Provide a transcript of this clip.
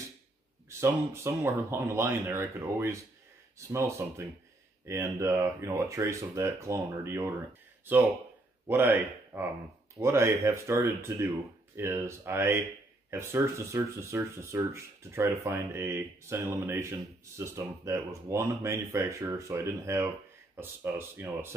Somewhere along the line there, I could always smell something and, you know, a trace of that cologne or deodorant. So what I have started to do is I have searched and searched and searched and searched to try to find a scent elimination system that was one manufacturer, so I didn't have a